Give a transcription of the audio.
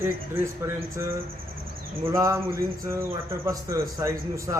एक ड्रेसपर्यंत मुला मुलींचं वाटप असतं साईजनुसार.